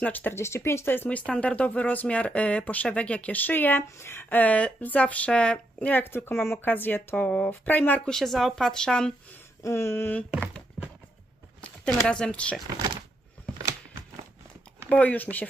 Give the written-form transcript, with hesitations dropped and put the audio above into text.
Na 45 to jest mój standardowy rozmiar poszewek, jakie szyję. Zawsze, jak tylko mam okazję, to w Primarku się zaopatrzam. Tym razem 3. Bo już mi się